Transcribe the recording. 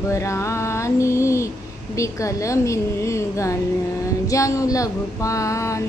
रानी बिकल मिन गन जनु लघु पानी।